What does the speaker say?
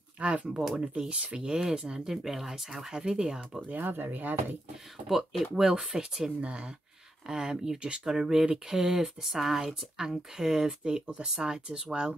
I haven't bought one of these for years and I didn't realise how heavy they are, but they are very heavy. But it will fit in there. You've just got to really curve the sides and curve the other sides as well.